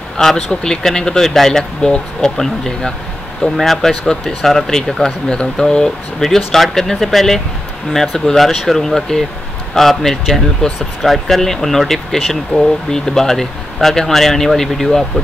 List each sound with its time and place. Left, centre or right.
0.2 s speech: centre